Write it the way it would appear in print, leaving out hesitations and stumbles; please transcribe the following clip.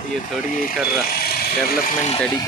ये 30 एकड़ डेवलपमेंट।